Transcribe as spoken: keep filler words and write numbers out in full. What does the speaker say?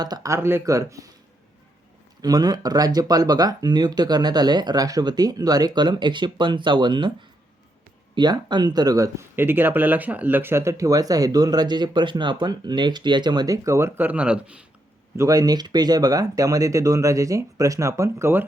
आर्लेकर म्हणून राज्यपाल बघा नियुक्त करण्यात आले राष्ट्रपतीद्वारे कलम एकशे पंचावन्न या अंतर्गत. हे देखील आपल्याला लक्षात लक्षात ठेवायचं आहे. दोन राज्याचे प्रश्न आपण नेक्स्ट याच्यामध्ये कव्हर करणार आहोत. जो काही नेक्स्ट पेज आहे बघा, त्यामध्ये ते दोन राज्याचे प्रश्न आपण कव्हर.